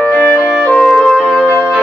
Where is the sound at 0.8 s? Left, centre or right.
Centre.